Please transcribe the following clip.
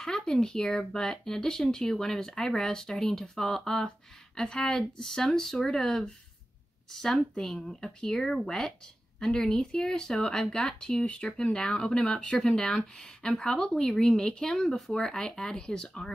Happened here, but in addition to one of his eyebrows starting to fall off, I've had some sort of something appear wet underneath here, so I've got to strip him down, open him up, strip him down, and probably remake him before I add his arm.